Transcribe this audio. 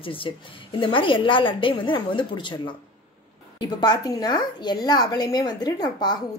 இந்த மாதிரி எல்லா லட்டையும் வந்து நம்ம வந்து பிடிச்சிடலாம். இப்போ பார்த்தீங்கன்னா எல்லா அவலையுமே வந்துட்டு நான் பாகு.